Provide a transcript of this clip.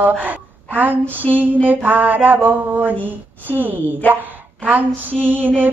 당신을 바라보니. 시작. 당신을.